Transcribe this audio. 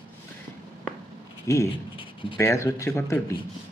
এর ব্যাস হচ্ছে কত? ডি।